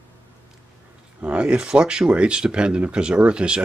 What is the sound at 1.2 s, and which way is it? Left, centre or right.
Speech, right.